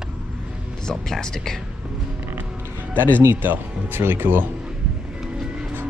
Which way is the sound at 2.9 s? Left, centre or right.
Right.